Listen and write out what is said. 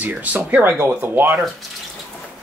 So here I go with the water.